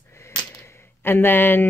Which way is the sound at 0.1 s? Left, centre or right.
Left.